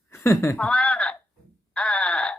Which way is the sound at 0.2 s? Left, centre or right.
Left.